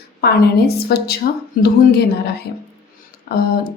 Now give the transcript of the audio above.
पाण्याने स्वच्छ धुवून घेणार आहे.